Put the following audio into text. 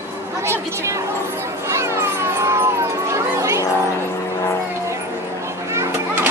Good job, good job.